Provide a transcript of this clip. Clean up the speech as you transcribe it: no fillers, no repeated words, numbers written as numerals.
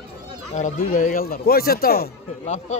আর দুই ভাই গেল। কইছে তো।